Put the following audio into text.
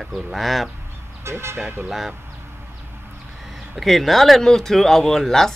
កុលាប Okay ផ្កាកុលាប។ Okay, now let's move to our last.